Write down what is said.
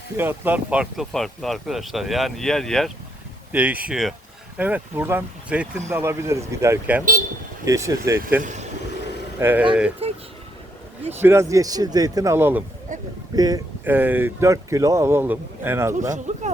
Fiyatlar farklı farklı arkadaşlar. Yani yer yer değişiyor. Evet, buradan zeytin de alabiliriz giderken. Yeşil zeytin. Ben bir tek yeşil Biraz yeşil zeytin alalım. Evet. Bir 4 kilo alalım en azından. Turşuluk.